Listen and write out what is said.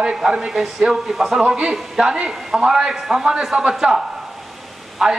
घर में कहीं सेब की फसल होगी, यानी हमारा एक सामान्य सा बच्चा।